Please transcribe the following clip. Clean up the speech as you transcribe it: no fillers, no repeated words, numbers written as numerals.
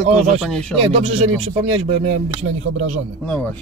O, właśnie. Nie, dobrze, że mi przypomniałeś, bo ja miałem być na nich obrażony. No właśnie.